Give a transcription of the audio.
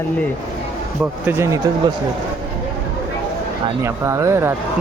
आले भक्तजन इथंच बसलेत आणि आपण आलोय.